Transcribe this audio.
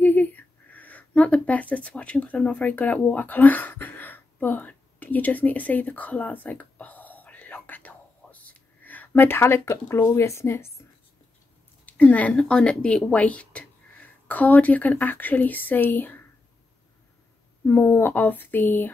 Not the best at swatching because I'm not very good at watercolour, but you just need to see the colours. Like, oh, look at those metallic gloriousness. And then on the white card you can actually see more of the